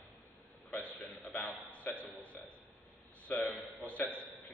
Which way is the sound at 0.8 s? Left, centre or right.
Left.